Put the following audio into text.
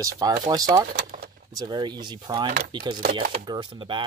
This Firefly stock, it's a very easy prime because of the extra girth in the back.